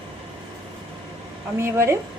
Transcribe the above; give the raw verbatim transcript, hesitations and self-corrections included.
আমি এবারে।